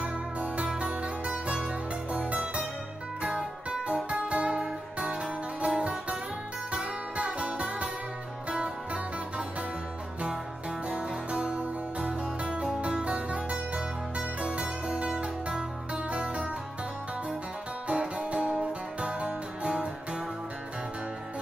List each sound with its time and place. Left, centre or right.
0.0 s music: right
3.3 s guitar: centre
3.9 s guitar: right
5.0 s music: right
10.9 s music: right
17.8 s music: right